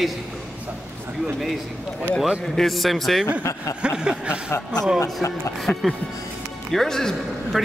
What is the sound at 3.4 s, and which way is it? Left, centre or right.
Speech, left.